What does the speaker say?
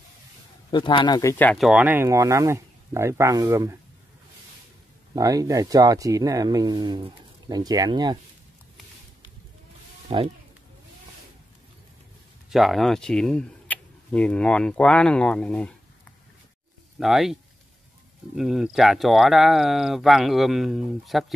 Tôi than là cái chả chó này ngon lắm này. Đấy, vàng ươm. Đấy, để cho chín này mình đánh chén nha. Đấy. Chả nó chín, nhìn ngon quá, nó ngon này này. Đấy, chả chó đã vàng ươm sắp chín.